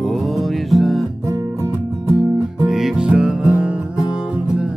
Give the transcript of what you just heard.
Voor je zijn. Ik zal altijd.